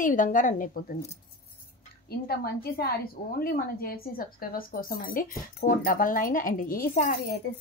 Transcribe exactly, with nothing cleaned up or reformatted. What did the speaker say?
ఈ విధంగా రన్ అయిపోతుంది. ఇంత మంచి శారీస్ ఓన్లీ మన జేఎఫ్సీ సబ్స్క్రైబర్స్ కోసం అండి, four double nine. And ఈ శారీ అయితే.